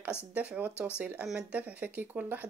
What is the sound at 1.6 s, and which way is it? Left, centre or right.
Speech, right.